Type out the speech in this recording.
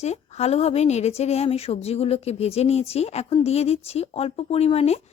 ভালোভাবে নেড়েচেড়ে আমি সবজিগুলোকে ভেজে নিয়েছি। এখন দিয়ে দিচ্ছি অল্প পরিমাণে।